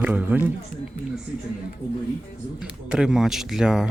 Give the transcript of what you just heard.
Гривень. Тримач для